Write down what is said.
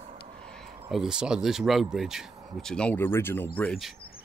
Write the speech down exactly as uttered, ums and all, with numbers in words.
Over the side of this road bridge, which is an old original bridge.